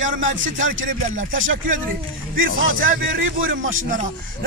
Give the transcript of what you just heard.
Yəni məclisi tərk edə bilərlər. Təşəkkür edirik. Bir fatihə veririk, buyurun maşınlara.